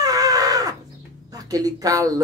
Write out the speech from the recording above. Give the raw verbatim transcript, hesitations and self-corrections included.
Aquele calor.